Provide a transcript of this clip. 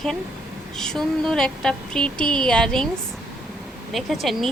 সুন্দর একটা pretty earrings দেখেছেন?